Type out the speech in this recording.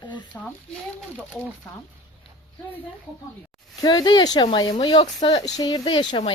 Olsam, memur da olsam köyden kopamıyorum. Köyde yaşamayı mı yoksa şehirde yaşamayı?